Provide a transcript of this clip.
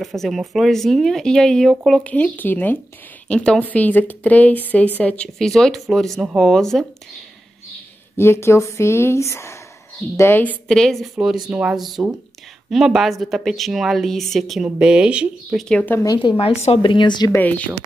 Pra fazer uma florzinha, e aí eu coloquei aqui, né? Então, fiz aqui 3, 6, 7, fiz 8 flores no rosa. E aqui eu fiz 10, 13 flores no azul. Uma base do tapetinho Alice aqui no bege, porque eu também tenho mais sobrinhas de bege, ó.